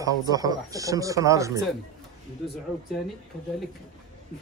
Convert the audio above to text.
وضوح الشمس في نهار جميل. ندوزو عاوتاني كذلك.